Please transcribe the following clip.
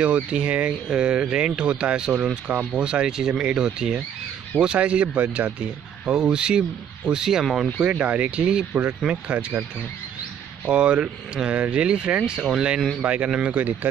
होती हैं, रेंट होता है शोरूम्स का, बहुत सारी चीज़ें में ऐड होती है, वो सारी चीज़ें बच जाती है और उसी अमाउंट को ये डायरेक्टली प्रोडक्ट में खर्च करते हैं। और really friends, online by करने में कोई दिक्कत।